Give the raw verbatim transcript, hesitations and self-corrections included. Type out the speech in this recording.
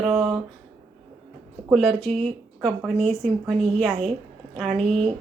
कूलरची company symphony ही आहे आणि.